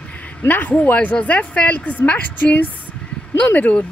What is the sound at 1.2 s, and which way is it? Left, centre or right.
Speech, left.